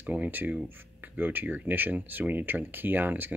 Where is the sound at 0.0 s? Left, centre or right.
Right.